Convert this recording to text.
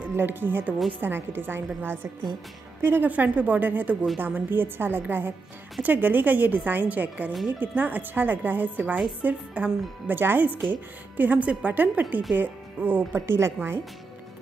लड़की हैं तो वो इस तरह के डिज़ाइन बनवा सकती हैं। फिर अगर फ्रंट पे बॉर्डर है तो गोल दामन भी अच्छा लग रहा है। अच्छा, गले का ये डिज़ाइन चेक करें, ये कितना अच्छा लग रहा है। सिवाय सिर्फ हम बजाय इसके कि हम सिर्फ बटन पट्टी पे वो पट्टी लगवाएं,